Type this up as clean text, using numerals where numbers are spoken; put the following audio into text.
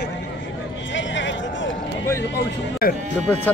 Lupet.